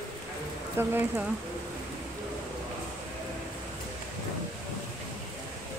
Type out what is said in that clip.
Ito guys, oh.